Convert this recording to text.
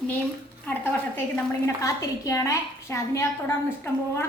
ഇനിയും അടുത്ത വർഷത്തേക്ക് നമ്മളിങ്ങനെ കാത്തിരിക്കുകയാണ്. പക്ഷെ അതിനെ തുടർന്ന് ഇഷ്ടംപോലെ.